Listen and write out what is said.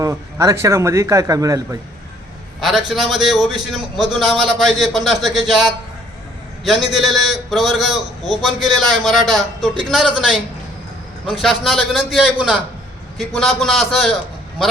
आरक्षणामध्ये काय काय मिळायला पाहिजे? आरक्षणामध्ये OBC मधून आम्हाला पाहिजे 50%च्या आत. यांनी दिलेले प्रवर्ग ओपन केलेला आहे मराठा, तो टिकणारच नाही. मग शासनाला विनंती आहे पुन्हा की पुन्हा पुन्हा असं.